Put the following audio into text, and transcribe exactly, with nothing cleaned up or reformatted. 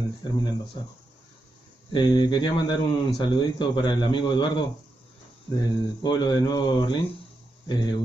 Germinan los ajos. Eh, quería mandar un saludito para el amigo Eduardo del pueblo de Nuevo Berlín. Eh,